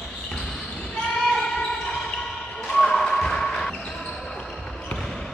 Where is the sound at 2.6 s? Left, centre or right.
Centre.